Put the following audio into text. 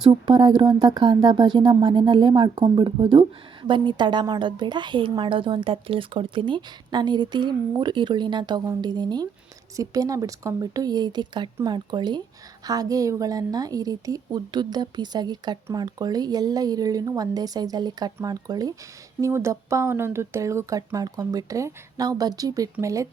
Super ಆಗಿರುವಂಥ ಕಾಂದಾ ಬಾಜಿನ ಮನೆಯಲ್ಲೇ ಮಾಡ್ಕೊಂಡ್ಬಿಡ್ಬೋದು. ಬನ್ನಿ, ತಡ ಮಾಡೋದು ಬೇಡ, ಹೇಗೆ ಮಾಡೋದು ಅಂತ ತಿಳಿಸ್ಕೊಡ್ತೀನಿ. ನಾನು ಈ ರೀತಿ 3 ಈರುಳ್ಳಿನ ತೊಗೊಂಡಿದ್ದೀನಿ. ಸಿಪ್ಪೆನ ಬಿಡಿಸ್ಕೊಂಡ್ಬಿಟ್ಟು ಈ ರೀತಿ ಕಟ್ ಮಾಡ್ಕೊಳ್ಳಿ. ಹಾಗೆ ಇವುಗಳನ್ನು ಈ ರೀತಿ ಉದ್ದುದ್ದ ಪೀಸಾಗಿ ಕಟ್ ಮಾಡ್ಕೊಳ್ಳಿ. ಎಲ್ಲ ಈರುಳ್ಳಿನೂ ಒಂದೇ ಸೈಜಲ್ಲಿ ಕಟ್ ಮಾಡ್ಕೊಳ್ಳಿ. ನೀವು ದಪ್ಪ ಒಂದೊಂದು ತೆಳ್ಳಗು ಕಟ್ ಮಾಡ್ಕೊಂಡ್ಬಿಟ್ರೆ ನಾವು ಬಜ್ಜಿ ಬಿಟ್ಟ ಮೇಲೆ.